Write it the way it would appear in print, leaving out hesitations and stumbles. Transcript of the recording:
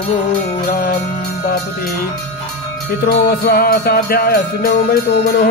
राम बापुति पित्रो स्वाहा साध्याय शून्यो मरितो मनुः।